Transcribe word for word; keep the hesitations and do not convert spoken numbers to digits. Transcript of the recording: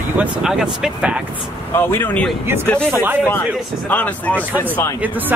You want some, I got spit facts. Oh, we don't need it. It's called saliva too. This is honestly, this is fine. It's the